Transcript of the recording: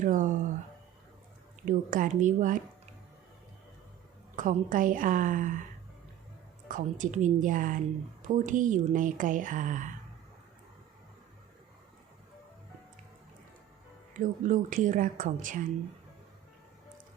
รอ ดูการวิวัฒน์ ของไกอา ของจิตวิญญาณผู้ที่อยู่ในไกอา ลูกๆที่รักของฉัน